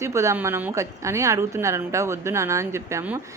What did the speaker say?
పోదాం మనము అని అడుగుతున్నారనమాట. వద్దు నాన్న అని చెప్పాము.